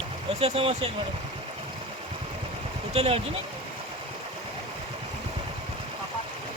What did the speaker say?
वैसे समस्या है मैडम। तो चले अर्जुन।